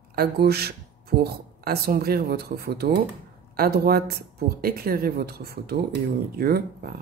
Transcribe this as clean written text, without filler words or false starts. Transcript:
À gauche pour assombrir votre photo, à droite pour éclairer votre photo et au milieu,